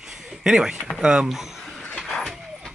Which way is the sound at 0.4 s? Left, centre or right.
Centre.